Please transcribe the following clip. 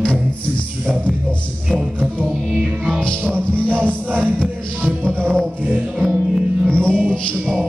Гонцы сюда приносят только то, что от меня узнали прежде по дороге. Но лучше.